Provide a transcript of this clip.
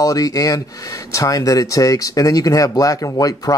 And time that it takes. And then you can have black and white